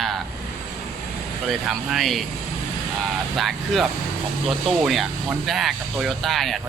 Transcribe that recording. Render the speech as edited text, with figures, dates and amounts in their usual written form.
ก็เลยทำให้ สารเคลือบของตัวตู้เนี่ย Honda กับ Toyota เนี่ยเขา